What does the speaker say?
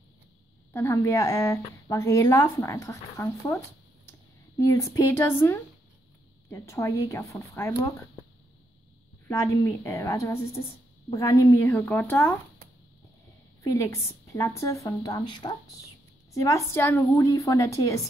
Dann haben wir Varela von Eintracht Frankfurt. Nils Petersen, der Torjäger von Freiburg. Wladimir, warte, was ist das? Branimir Hrgota. Felix Platte von Darmstadt. Sebastian Rudi von der TSG.